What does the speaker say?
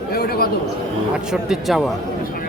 68 চাওয়া।